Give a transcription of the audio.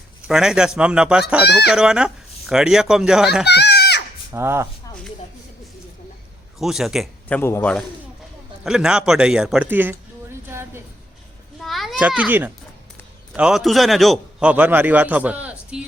પ્રણય 10માં નપાસ થાય તો શું કરવાના? ઘડિયા કોમ જવાના. હા, શું છે કે ચંબુમાં પાડે એટલે ના પડે યાર, પડતી હે ચકીજી ને. હવે તું છે ને જો, હો ભર મારી વાત ખબર.